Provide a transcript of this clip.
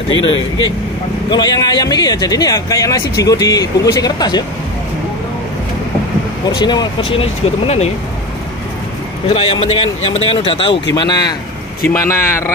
Jadi ini kalau yang ayam ini ya jadi ini ya kayak nasi jinggo dibungkusi kertas ya. Porsinya juga temenan nih. Terus lah, yang penting kan udah tahu gimana gimana.